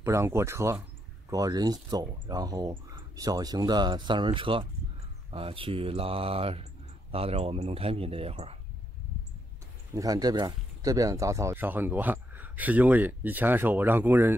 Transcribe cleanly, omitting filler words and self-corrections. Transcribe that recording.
不让过车，主要人走，然后小型的三轮车啊去拉点我们农产品这一块儿。你看这边杂草少很多，是因为以前的时候我让工人。